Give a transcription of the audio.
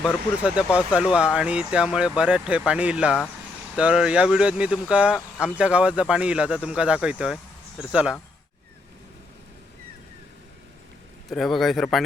भरपूर सध्या पाऊस चालू आहे आणि त्यामुळे बऱ्याच ठे पाणी इल्ला. तर या व्हिडिओत मी तुमका आमच्या गावात जर पाणी इला तर तुमका दाखवतोय. तर चला, तर हे बघा, सर पाणी.